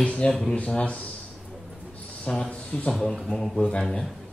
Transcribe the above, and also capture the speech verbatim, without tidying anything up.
Penulisnya berusaha sangat susah untuk mengumpulkannya.